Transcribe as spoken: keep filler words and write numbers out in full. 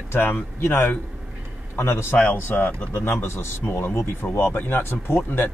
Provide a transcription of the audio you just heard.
Um, you know, I know the sales, uh, the, the numbers are small and will be for a while, but you know, it's important that.